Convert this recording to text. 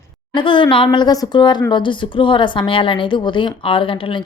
మనకు నార్మల్గా శుక్రవారం రోజు శుక్రహోర సమయాలు అనేది ఉదయం 6 గంటల నుంచి.